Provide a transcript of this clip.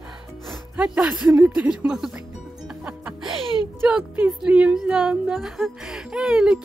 Hatta sümüklerim akıyor. Çok pisliyim şu anda. Hey.